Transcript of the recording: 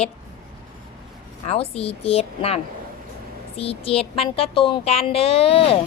เอา 47 นั่น 47 มันก็ตรงกันเด้อ